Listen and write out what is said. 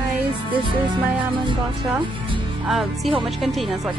Guys, this is my almond butter. See how much containers like.